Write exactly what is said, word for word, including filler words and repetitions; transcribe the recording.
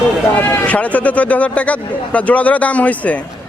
সাড়ে চোদ্দো, চোদ্দো হাজার টাকা জোড়া জোড়া দাম হয়েছে।